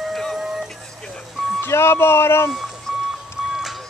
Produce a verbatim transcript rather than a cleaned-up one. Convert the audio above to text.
Good job, Autumn.